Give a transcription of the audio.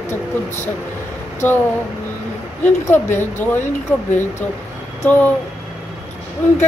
तो कुछ तो इनको भेज दो, इनको भेज दो। तो उनके।